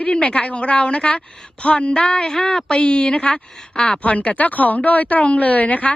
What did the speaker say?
ที่ดินแบ่งขายของเรานะคะ ผ่อนได้ 5 ปีนะคะผ่อนกับเจ้าของโดยตรงเลยนะคะ